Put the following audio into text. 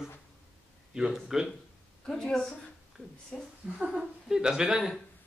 You are good? Good, you approve? Good. Yes. До свидания.